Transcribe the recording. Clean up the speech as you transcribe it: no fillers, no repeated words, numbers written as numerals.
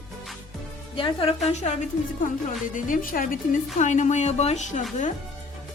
Diğer taraftan şerbetimizi kontrol edelim. Şerbetimiz kaynamaya başladı.